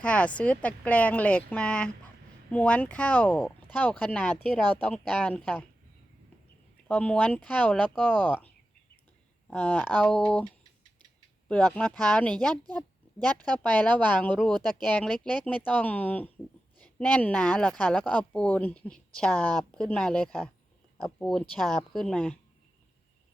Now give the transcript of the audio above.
ค่ะซื้อตะแกรงเหล็กมา ม้วนเข้าเท่าขนาดที่เราต้องการค่ะ พอม้วนเข้าแล้วก็ เอา เปลือกมะพร้าวเนี่ยยัดยัดยัดเข้าไประหว่างรูตะแกรงเล็กๆ ไม่ต้อง แน่นหนาหรอกค่ะ แล้วก็เอาปูนฉาบขึ้นมาเลยค่ะ เอาปูนฉาบขึ้นมา